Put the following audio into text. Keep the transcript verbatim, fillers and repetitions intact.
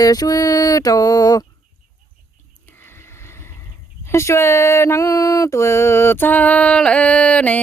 Suy trồ xuân nắng tuổi cha lệ.